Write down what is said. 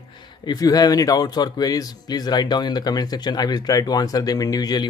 If you have any doubts or queries, please write down in the comment section. I will try to answer them individually.